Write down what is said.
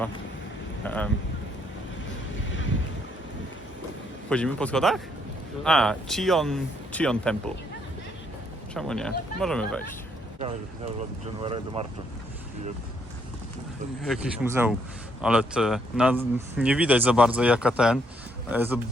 Wchodzimy po schodach? A, Chion Temple. Czemu nie? Możemy wejść. Że od January do marca. Jakieś muzeum. Ale nie widać za bardzo, jaka ten. Jest.